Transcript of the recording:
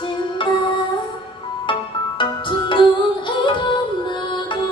두 눈을 감아도.